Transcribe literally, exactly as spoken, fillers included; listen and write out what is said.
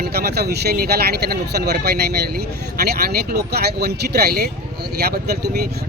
बांधकामाचा विषय निघाला आणि त्यांना नुकसान भरपाई नाही मिळाली आणि अनेक लोक वंचित राहिले, याबद्दल तुम्ही?